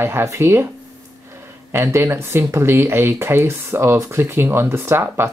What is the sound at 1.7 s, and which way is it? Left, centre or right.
Speech, right.